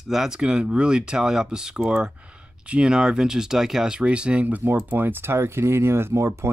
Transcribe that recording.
That's going to really tally up a score. GNR Vintage Diecast Racing with more points. Tire Canadian with more points.